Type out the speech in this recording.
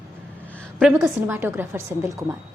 ప్రముఖ సినిమాటోగ్రాఫర్ సెంథిల్ కుమార్.